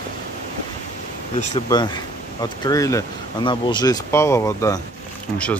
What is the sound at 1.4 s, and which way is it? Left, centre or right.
Speech, centre.